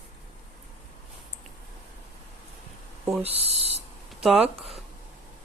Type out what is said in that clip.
Ось так.